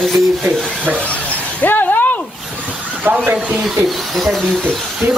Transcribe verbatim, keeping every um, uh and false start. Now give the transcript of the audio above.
บี สิบ เฮ้ยเร็ว ต้องเป็น จี สิบ ไม่ใช่ บี สิบ ที่